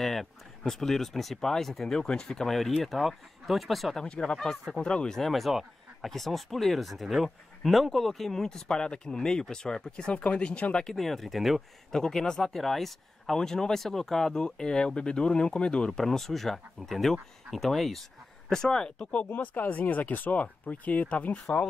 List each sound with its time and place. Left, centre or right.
0.0 s speech: centre
1.9 s speech: centre
4.1 s speech: centre
5.3 s speech: centre; by 10.9 s left
10.9 s speech: centre
11.9 s speech: centre
16.1 s speech: centre
19.2 s speech: left